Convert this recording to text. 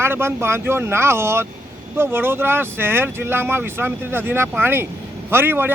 બંધ બાંધ્યો ના હોત તો વડોદરા શહેર જિલ્લામાં વિશ્વામિત્રી નદીના પાણી ફરી વળ્યા.